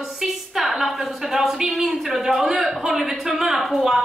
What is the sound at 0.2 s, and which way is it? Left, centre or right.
A woman's voice, centre.